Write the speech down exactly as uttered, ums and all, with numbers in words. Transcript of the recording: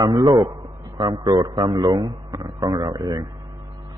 ามโลภความโกรธความหลงของเราเอง